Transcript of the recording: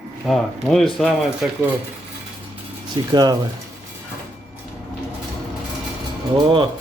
Так, ну і саме таке цікаве. О!